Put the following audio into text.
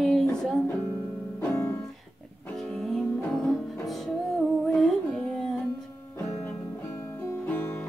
Reason came all to an end.